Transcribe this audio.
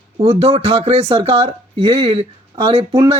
उद्धव ठाकरे सरकार येईल आणि पुन्हा.